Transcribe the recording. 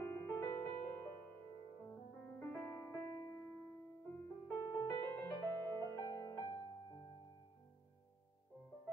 (no speech)